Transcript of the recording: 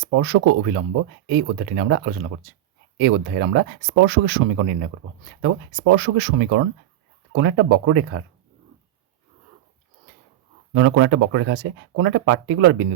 স্পর্শক ও অভিলম্ব এই অধ্যায়টি নিয়ে আমরা আলোচনা করছি। এই অধ্যায়ের আমরা স্পর্শকের সমীকরণ নির্ণয় করব। দেখো, স্পর্শকের সমীকরণ কোনো একটা বক্ররেখার, ধরো কোনো একটা বক্ররেখা আছে, কোনো একটা পার্টিকুলার বিন্দু।